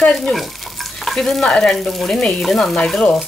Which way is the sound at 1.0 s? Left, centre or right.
Centre.